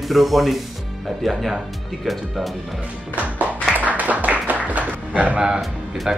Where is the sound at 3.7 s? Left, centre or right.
Right.